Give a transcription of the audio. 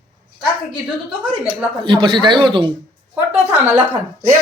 કાકે કીધું તું તો ખરી મેં લખન. એ પછી જ આવ્યો હતો હું. ખોટો થામાં લખન.